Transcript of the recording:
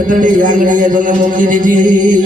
આંગળીએ તને મૂકી દીધી.